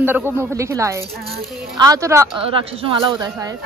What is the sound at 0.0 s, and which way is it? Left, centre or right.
Speech, centre.